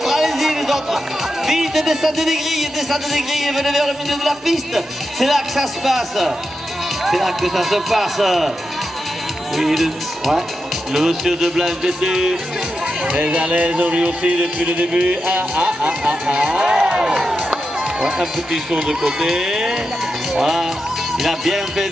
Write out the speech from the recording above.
Allez-y les autres. Vite, descendez des grilles, descendez des grilles et venez vers le milieu de la piste. C'est là que ça se passe. C'est là que ça se passe. Oui, ouais. Le monsieur de blanc vêtu, très à l'aise lui aussi depuis le début. Ah, ah, ah, ah, ah. Ouais, un petit saut de côté. Voilà. Il a bien fait.